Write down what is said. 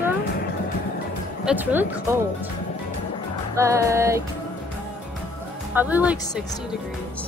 It's really cold. Like, probably like 60 degrees.